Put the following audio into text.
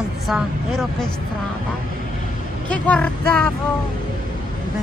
Ero per strada che guardavo.